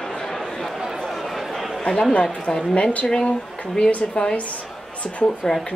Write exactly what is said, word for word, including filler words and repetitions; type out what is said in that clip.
Alumni provide mentoring, careers advice, support for our